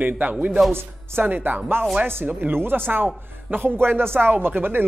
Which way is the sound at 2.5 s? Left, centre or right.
Right.